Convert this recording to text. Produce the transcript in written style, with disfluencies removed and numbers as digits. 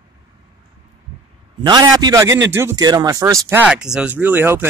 Not happy about getting a duplicate on my first pack, because I was really hoping.